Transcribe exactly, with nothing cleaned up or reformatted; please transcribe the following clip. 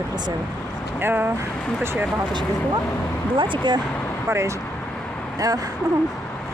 Красиво. Е, ну, то, що я багато ще десь була. Була тільки в Парижі. Е,